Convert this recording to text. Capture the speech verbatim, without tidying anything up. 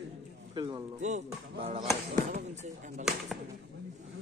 Fail মারলো। বারোটা বারো।